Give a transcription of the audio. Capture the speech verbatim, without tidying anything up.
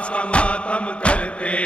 का मातम करते।